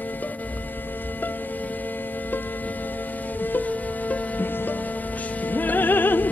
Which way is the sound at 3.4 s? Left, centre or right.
Left.